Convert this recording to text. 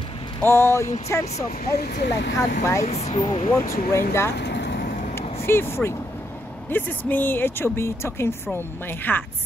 Or in terms of anything like advice you want to render, feel free. This is me, HOB, talking from my heart.